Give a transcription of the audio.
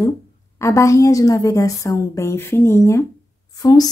A barrinha de navegação bem fininha.